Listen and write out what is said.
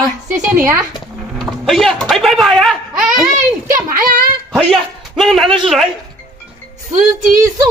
谢谢你啊！哎呀，哎，拜拜呀！哎，你干嘛呀？哎呀，那个男的是谁？司机送。